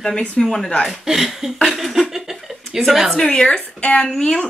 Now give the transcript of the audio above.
That makes me want to die. So it's New Year's, and me and